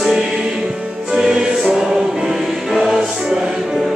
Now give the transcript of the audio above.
'Tis only the splendor.